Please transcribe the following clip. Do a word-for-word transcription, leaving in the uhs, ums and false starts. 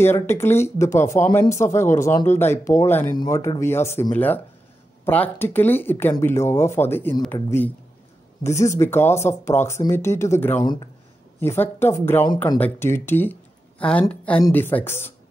Theoretically, the performance of a horizontal dipole and inverted V are similar. Practically, it can be lower for the inverted V. This is because of proximity to the ground, effect of ground conductivity, and end effects.